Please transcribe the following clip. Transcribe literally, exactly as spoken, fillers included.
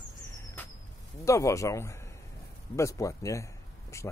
Dowożą bezpłatnie, przynajmniej.